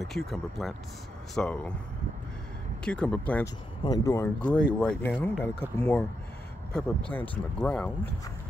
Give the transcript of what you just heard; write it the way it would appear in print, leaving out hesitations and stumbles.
The cucumber plants. So cucumber plants aren't doing great right now. Got a couple more pepper plants in the ground.